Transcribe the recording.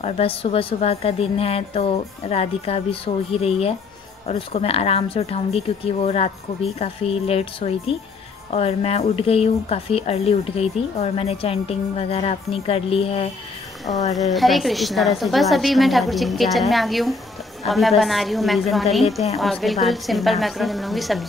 और बस सुबह सुबह का दिन है तो राधिका भी सो ही रही है और उसको मैं आराम से उठाऊंगी क्योंकि वो रात को भी काफ़ी लेट सोई थी। और मैं उठ गई हूँ, काफ़ी अर्ली उठ गई थी और मैंने चैंटिंग वगैरह अपनी कर ली है। और हरे कृष्णा। तो बस अभी मैं ठाकुर जी के किचन में आ गई हूँ और मैं बना रही हूँ मैक्रोनी, और बिल्कुल सिंपल मैक्रोनी बनाऊंगी, सब्जी।